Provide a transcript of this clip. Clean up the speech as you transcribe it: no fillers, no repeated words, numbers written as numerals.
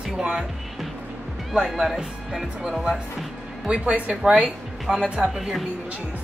You want light lettuce, then it's a little less. We place it right on the top of your meat and cheese.